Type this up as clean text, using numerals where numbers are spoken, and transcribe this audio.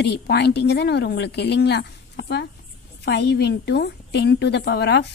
3 point இங்கே தானே வரும் உங்களுக்கு, இல்லைங்களா? அப்போ 5 into 10 to the power of.